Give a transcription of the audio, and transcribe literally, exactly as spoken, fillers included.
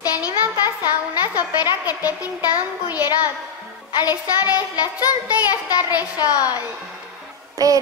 Tenim a casa una sopera que té pintada un cullerot. Aleshores, l'assumpte ja està resolt.